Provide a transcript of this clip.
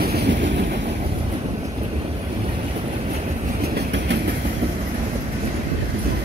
(no speech)